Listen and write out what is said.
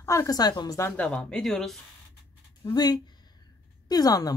Arka sayfamızdan devam ediyoruz. We, biz anlamı.